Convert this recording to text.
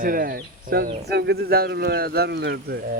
সব কিছু জারুল জারুল।